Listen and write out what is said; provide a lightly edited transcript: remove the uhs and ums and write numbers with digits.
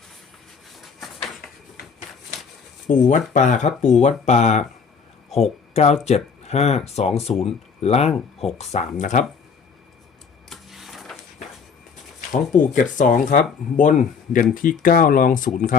ปู่วัดป่าครับ ปู่วัดป่า 697 520 ล่าง 63 นะครับ ของปู่เกต2ครับ บนเด่นที่ 9 รอง 0 ครับ